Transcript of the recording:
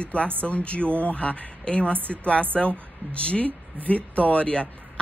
Situação de honra, em uma situação de vitória.